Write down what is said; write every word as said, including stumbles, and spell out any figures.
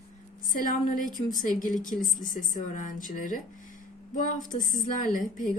Selamünaleyküm sevgili Kilis Lisesi öğrencileri. Bu hafta sizlerle Peygamber